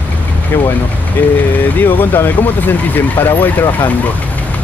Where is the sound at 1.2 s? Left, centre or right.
Left.